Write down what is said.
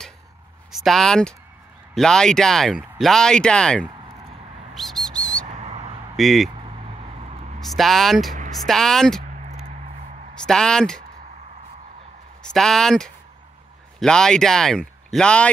Stand. Lie down. Lie down. B. Stand. Stand. Stand. Stand. Lie down. Lie.